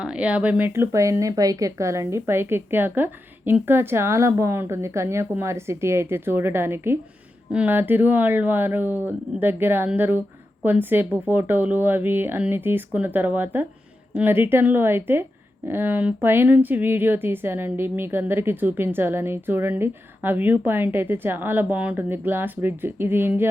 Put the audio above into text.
50 మెట్లు పైనే పైకి ఎక్కాలండి. పైకి ఎక్కాక ఇంకా చాలా బాగుంటుంది కన్యాకుమారి సిటీ అయితే చూడడానికి. తిరువాళ్వారు దగ్గర అందరూ కొంతసేపు ఫోటోలు అవి అన్నీ తీసుకున్న తర్వాత రిటర్న్లో అయితే పైనుంచి వీడియో తీశానండి, మీకు అందరికీ చూపించాలని. చూడండి, ఆ వ్యూ పాయింట్ అయితే చాలా బాగుంటుంది. గ్లాస్ బ్రిడ్జ్ ఇది ఇండియా.